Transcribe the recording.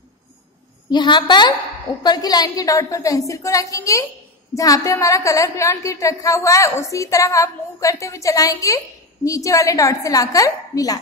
यहाँ पर ऊपर की लाइन के डॉट पर पेंसिल को रखेंगे। जहाँ पे हमारा colour crayon kit रखा हुआ है उसी तरफ आप मूव करते हुए चलाएंगे, नीचे वाले डॉट से लाकर मिला।